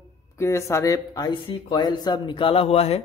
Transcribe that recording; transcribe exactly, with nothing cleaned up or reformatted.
के सारे IC coil सब निकाला हुआ है।